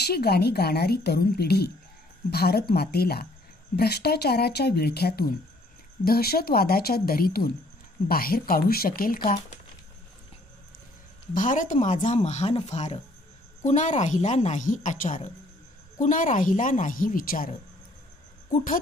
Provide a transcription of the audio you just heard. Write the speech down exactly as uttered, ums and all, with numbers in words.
अशी गाणी गाणारी तरुण पिढी भारत मातेला भ्रष्टाचाराच्या विळख्यातून, दहशतवादाच्या दरीतून बाहेर काढू शकेल का? भारत माझा महान फार, कुणा राहिला नाही आचार, कुणा राहिला नाही विचार, कुठं.